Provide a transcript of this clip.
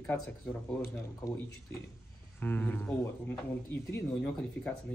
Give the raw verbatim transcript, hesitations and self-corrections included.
Которая положена, у кого E четыре. Он говорит: «О, вот, он, он E три, но у него квалификация на